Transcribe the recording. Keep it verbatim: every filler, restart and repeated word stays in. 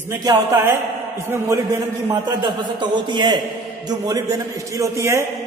इसमें क्या होता है, इसमें मोलिब्डेनम की मात्रा दस परसेंट तक होती है। जो मोलिब्डेनम स्टील होती है।